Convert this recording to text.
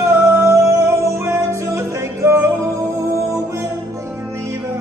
Where do they go when they leave?